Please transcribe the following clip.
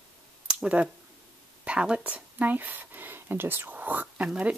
with a palette knife and just and let it